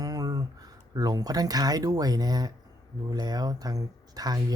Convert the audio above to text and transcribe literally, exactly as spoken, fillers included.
หลวงพ่อท่านคล้ายด้วยนะฮะดูแล้วทางทาง